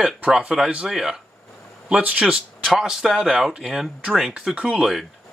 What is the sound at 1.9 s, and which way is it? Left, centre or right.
Speech, right.